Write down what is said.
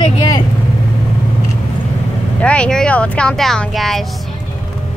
Again. All right, here we go. Let's count down, guys.